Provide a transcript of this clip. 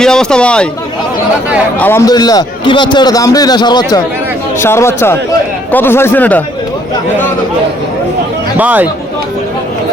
কি অবস্থা ভাই? আলহামদুলিল্লাহ। কি বাচ্চা এটা, দামড়ি না সার বাচ্চা? সার বাচ্চা। কত চাইছেন এটা ভাই?